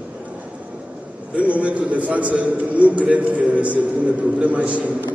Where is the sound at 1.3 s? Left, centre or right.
Right.